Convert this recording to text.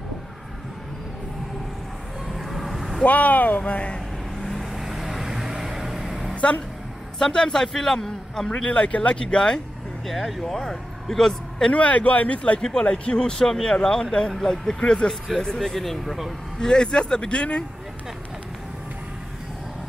Wow, man. Sometimes I feel I'm really like a lucky guy. Yeah, you are. Because anywhere I go, I meet like people like you who show me around and like the craziest places. It's just the beginning, bro. Yeah, it's just the beginning. Yeah.